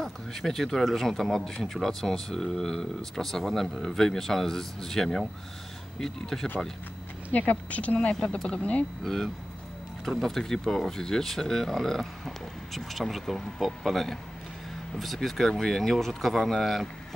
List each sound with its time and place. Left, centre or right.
0.0 s speech: centre
7.3 s speech: left
8.1 s speech: centre
9.0 s speech: centre